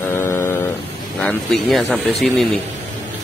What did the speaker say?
Ngantrinya sampai sini nih.